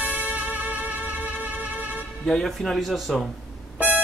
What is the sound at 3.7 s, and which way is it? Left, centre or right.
Beep, right.